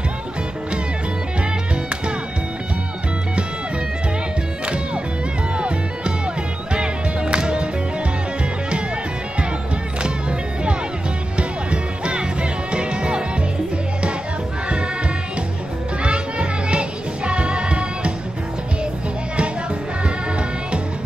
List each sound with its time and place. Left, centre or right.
5.6 s music: right
11.3 s music: right
16.0 s music: right